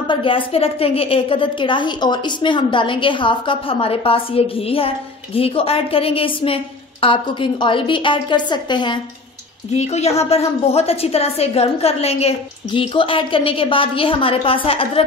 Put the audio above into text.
पर गैस पे रख देंगे एक अदद कढ़ाई और इसमें हम डालेंगे हाफ कप हमारे पास ये घी है, घी को ऐड करेंगे इसमें। आप कुकिंग ऑयल भी ऐड कर सकते हैं। घी को यहाँ पर हम बहुत अच्छी तरह से गर्म कर लेंगे। घी को ऐड करने के बाद ये हमारे पास है अदरक।